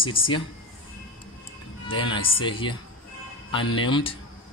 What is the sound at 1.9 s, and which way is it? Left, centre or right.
Speech, centre.